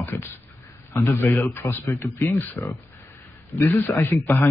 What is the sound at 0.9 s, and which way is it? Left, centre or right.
Speech, left.